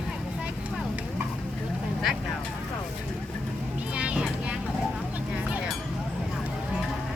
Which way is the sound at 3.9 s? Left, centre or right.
Centre.